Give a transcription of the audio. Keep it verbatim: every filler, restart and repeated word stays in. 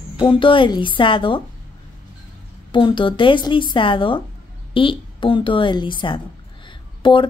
Punto deslizado, punto deslizado y punto deslizado. Por